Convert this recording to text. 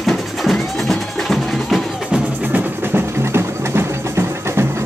(no speech)